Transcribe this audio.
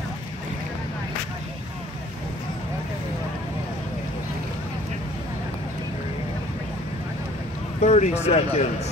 30 seconds.